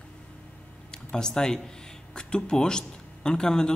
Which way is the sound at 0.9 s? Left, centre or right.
Centre.